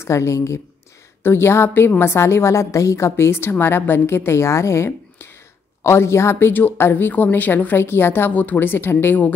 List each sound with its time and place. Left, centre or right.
0.0 s a woman's voice: left
1.2 s a woman's voice: left
6.5 s a woman's voice: left